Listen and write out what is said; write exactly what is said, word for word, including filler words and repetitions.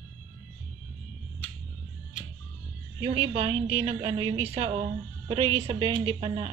Yung iba, hindi nag-ano, yung isa oh. Pero yung isa ba, hindi pa na.